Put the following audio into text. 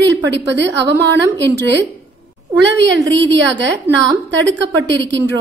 படிப்பது அவமானம் என்று உளவியல் ரீதியாக நாம் தடுக்கப்பட்டிருக்கின்றோம்.